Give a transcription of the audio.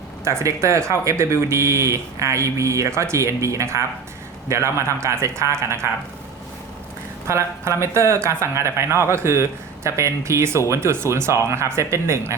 จาก selector เข้า FWD REV แล้วก็ GND นะครับ เดี๋ยวเรามาทำการเซตค่ากันนะครับ พารามิเตอร์การสั่งงานจากภายนอกก็คือจะเป็น P 0.02 นะครับ เซตเป็น 1 นะ